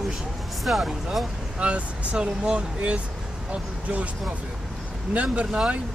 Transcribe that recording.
Star, you know, as Solomon is of Jewish prophet. Number 9.